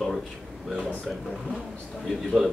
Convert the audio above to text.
Storage very long time. You bought a.